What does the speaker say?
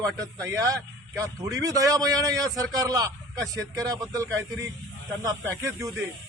वाटत नाही आहे का? थोडी बी दयामया नाही या सरकारला का शेतकऱ्याबद्दल काहीतरी त्यांना पॅकेज देऊ दे.